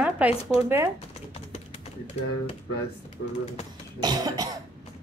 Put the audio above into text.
Price পড়বে? এটার price পড়বে হচ্ছে।